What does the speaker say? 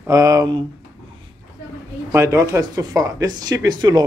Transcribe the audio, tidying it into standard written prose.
My daughter is too far. This ship is too long.